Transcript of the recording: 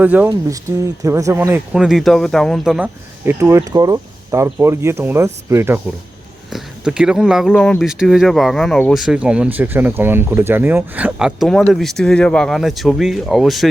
যাও, বৃষ্টি থেমেছে মানে এক্ষুনি দিতে হবে তেমনটা না, একটু ওয়েট করো, তারপর গিয়ে তোমরা স্প্রেটা করো। তো কীরকম লাগলো আমার বৃষ্টি ভেজা বাগান অবশ্যই কমেন্ট সেকশানে কমেন্ট করে জানিও। আর তোমাদের বৃষ্টি ভেজা বাগানের ছবি অবশ্যই।